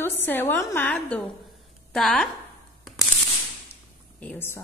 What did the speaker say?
Do seu amado, tá? Eu sou.